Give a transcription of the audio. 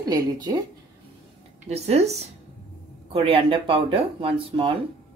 ले लीजिए। This is coriander powder, 1 small.